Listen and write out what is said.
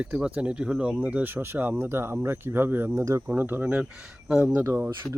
দেখতে পাচ্ছেন এটি হলো আপনাদের শশা। আমরা কিভাবে আপনাদের কোনো ধরনের আপনাদের শুধু।